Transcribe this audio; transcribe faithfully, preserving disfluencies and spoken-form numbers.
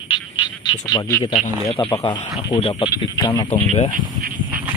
Besok pagi kita akan lihat apakah aku dapat ikan atau enggak.